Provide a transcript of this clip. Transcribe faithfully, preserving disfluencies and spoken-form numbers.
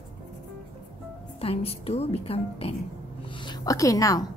Times two become ten. Okay, now.